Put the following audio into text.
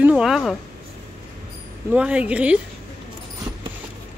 Noir, noir et gris.